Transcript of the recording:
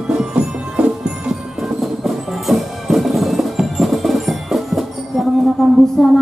Yang mengenakan busana.